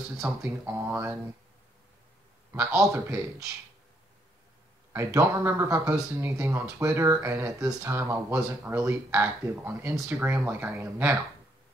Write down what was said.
Something on my author page. I don't remember if I posted anything on Twitter, and at this time I wasn't really active on Instagram like I am now.